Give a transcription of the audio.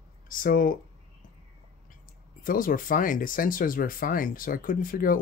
So those were fine. The sensors were fine. So I couldn't figure out